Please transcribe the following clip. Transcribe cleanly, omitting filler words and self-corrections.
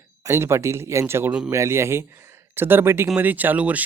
अनिल पाटील यांच्याकडून मिळाली आहे. सदर बैठकीमध्ये चालू वर्षी.